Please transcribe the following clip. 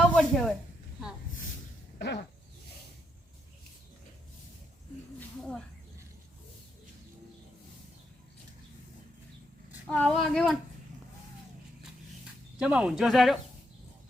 પડશે હવે. હા. આવો આગેવાન. ચમા ઊંઝો છે આર્યો?